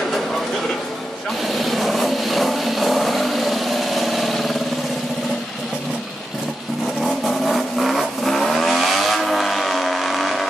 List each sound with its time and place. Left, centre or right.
1.5 s vehicle: centre
7.0 s vehicle: centre